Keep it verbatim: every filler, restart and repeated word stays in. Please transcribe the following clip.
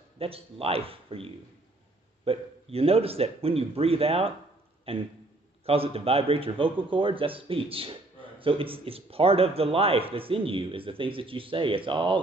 That's life for you. But you notice that when you breathe out and cause it to vibrate your vocal cords, that's speech. Right. So it's, it's part of the life that's in you is the things that you say. It's all